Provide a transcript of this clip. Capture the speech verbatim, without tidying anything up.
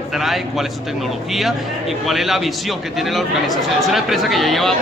Trae, cuál es su tecnología y cuál es la visión que tiene la organización. Es una empresa que ya lleva